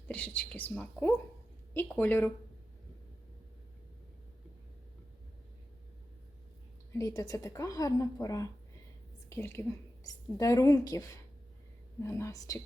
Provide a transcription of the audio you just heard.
Трішечки смаку і кольору. Літо — це така гарна пора, скільки дарунків на нас чекає.